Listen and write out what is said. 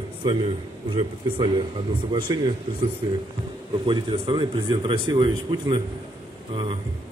С вами уже подписали одно соглашение в присутствии руководителя страны, президента России Владимира Путина.